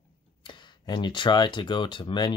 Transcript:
and you try to go to menu.